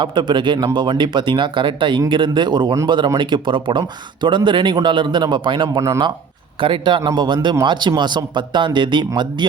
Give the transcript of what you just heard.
சாப்பிட்ட பிறகு நம்ம வண்டி பார்த்திங்கன்னா கரெக்டாக இங்கிருந்து ஒரு 9:30 மணிக்கு புறப்படும். தொடர்ந்து ரேணிகுண்டாவிலிருந்து நம்ம பயணம் பண்ணோன்னா கரெக்டாக நம்ம வந்து மார்ச் மாதம் 10ஆம் தேதி மதியம்.